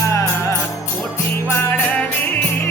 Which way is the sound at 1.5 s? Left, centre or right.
Left.